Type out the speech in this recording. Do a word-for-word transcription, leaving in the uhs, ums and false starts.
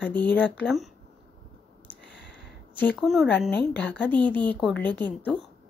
দিয়ে রাখলাম। যে কোনো রান্নায় ঢাকা দিয়ে দিয়ে করলে কিন্তু।